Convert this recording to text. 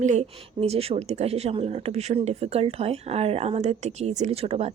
নিজের সর্দি কাশি সামলানোটা ভীষণ ডিফিকাল্ট হয়, আর আমাদের থেকে ইজিলি ছোটো।